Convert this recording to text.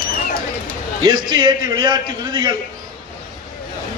SDAT விளையாட்டு விருதுகள்.